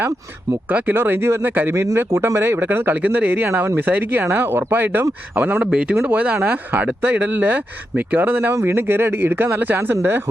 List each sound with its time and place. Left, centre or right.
0.7 s speech: right
0.9 s speech: right
1.7 s speech: right